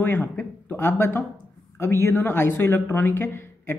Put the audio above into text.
यहाँ पे, तो आप बताओ अब ये दोनों आइसो इलेक्ट्रॉनिक है।